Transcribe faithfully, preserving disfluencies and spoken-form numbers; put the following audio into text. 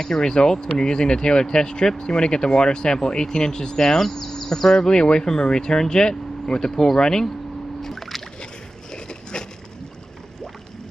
Accurate results when you're using the Taylor test strips, you want to get the water sample eighteen inches down, preferably away from a return jet with the pool running.